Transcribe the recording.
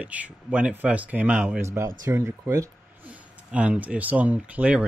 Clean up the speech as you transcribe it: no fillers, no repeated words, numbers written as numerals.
Which, when it first came out, is about 200 quid, and it's on clearance.